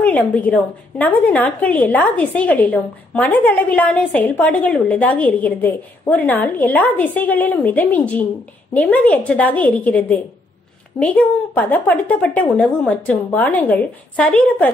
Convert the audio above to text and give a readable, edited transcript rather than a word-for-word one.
நம்புகிறோம். நமது நாட்கள் எல்லா திசைகளிலும் மனதளவிலான செயல்பாடுகள் உள்ளதாக இருக்கிறது. ஒரு நாள் எல்லா திசைகளிலும் மிதமிஞ்சி நிம்மதியற்றதாக இருக்கிறது. மிகவும் பதப்படுத்தப்பட்ட உணவு மற்றும் பானங்கள் சரீர.